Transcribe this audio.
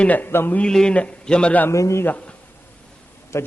နဲ့ သမီးလေးနဲ့ ဗြဟ္မဒတ်မင်းကြီးက